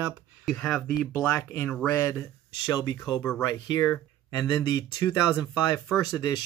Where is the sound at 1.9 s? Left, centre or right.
Left.